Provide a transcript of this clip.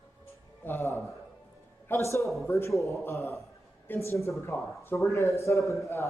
How to set up a virtual instance of a car. So we're going to set up an